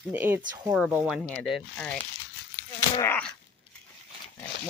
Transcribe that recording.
It's horrible one-handed. All right. All right.